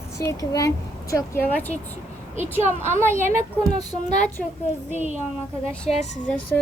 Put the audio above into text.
Çünkü ben çok yavaş içiyorum ama yemek konusunda çok hızlı yiyorum arkadaşlar, size.